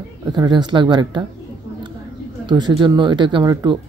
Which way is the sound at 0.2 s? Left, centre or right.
Centre.